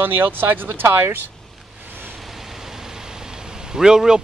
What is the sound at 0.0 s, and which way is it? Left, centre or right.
Speech, right.